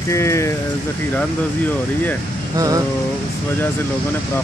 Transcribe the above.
कि ज़ख़ीरा अंदोज़ी हो रही है, तो उस वजह से लोगों ने।